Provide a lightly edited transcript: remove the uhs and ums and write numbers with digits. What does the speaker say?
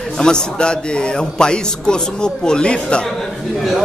É uma cidade, é um país cosmopolita.